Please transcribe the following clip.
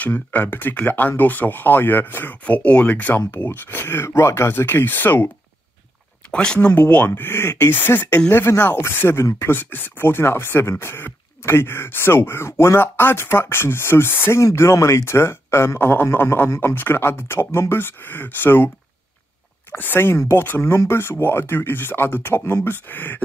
Particularly and also higher for all examples. Right, guys, okay, so question number one, it says 11 out of 7 plus 14 out of 7. Okay, so when I add fractions, so same denominator, I'm just going to add the top numbers. So same bottom numbers, what I do is just add the top numbers.